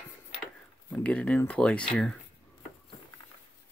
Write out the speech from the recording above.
I'm gonna get it in place here.